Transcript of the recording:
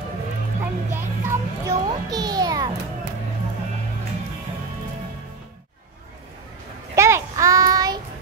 Hình dáng công chúa kìa. Các bạn ơi.